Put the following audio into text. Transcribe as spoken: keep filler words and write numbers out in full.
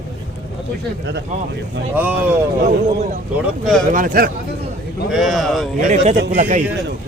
हो, धोडपकर. तुला काही.